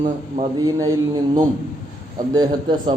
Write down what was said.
മദീനയിൽ നിന്നും അദ്ദേഹത്തെ.